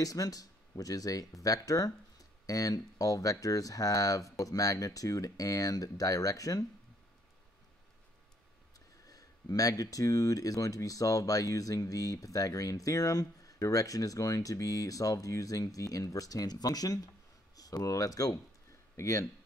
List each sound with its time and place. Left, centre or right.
0.0 s speech: left
9.0 s speech: left